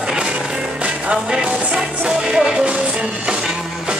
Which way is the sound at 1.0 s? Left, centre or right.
Centre.